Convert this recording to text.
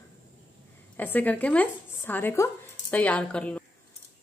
ऐसे करके मैं सारे को तैयार कर लूँ।